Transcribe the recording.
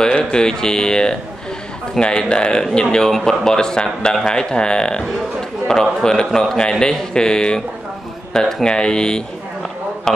គឺជាថ្ងៃដែលញាតិញោមពុទ្ធបរិស័ទដឹងហើយថា ប្រារព្ធធ្វើនៅក្នុងថ្ងៃនេះ គឺនៅថ្ងៃ